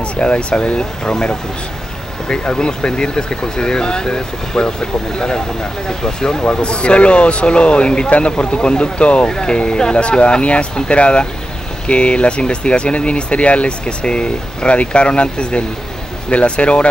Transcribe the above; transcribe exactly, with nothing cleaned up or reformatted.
Licenciada Isabel Romero Cruz. Okay, ¿algunos pendientes que consideren ustedes o que pueda usted comentar, alguna situación o algo que quiera Solo, solo invitando por tu conducto que la ciudadanía esté enterada que las investigaciones ministeriales que se radicaron antes del, de las cero horas.